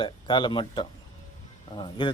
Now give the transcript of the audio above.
காலை மட்டும். இது.